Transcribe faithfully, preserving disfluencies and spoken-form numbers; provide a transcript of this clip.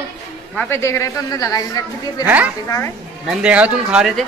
वहाँ पे देख रहे थे, उन्होंने लगाई नहीं रखी थी, फिर हम वापस आ गए। मैंने देखा तुम खा रहे थे।